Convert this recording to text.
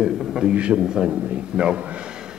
You shouldn't thank me. No.